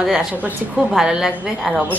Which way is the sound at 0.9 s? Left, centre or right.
Centre.